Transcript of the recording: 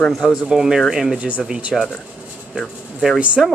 Superimposable mirror images of each other. They're very similar.